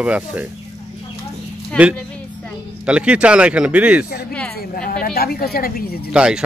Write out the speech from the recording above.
আছে। তাহলে কি চান এখানে? ব্রিজ? তাই।